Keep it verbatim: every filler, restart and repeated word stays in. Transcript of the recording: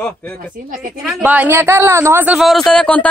Va, niña Carla, nos hace el favor usted de contar.